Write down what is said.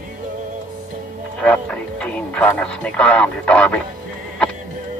Yep, 18 trying to sneak around you, Darby.